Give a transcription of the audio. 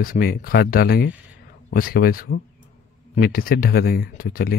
इसमें खाद डालेंगे, उसके बाद इसको मिट्टी से ढक देंगे। तो चलिए।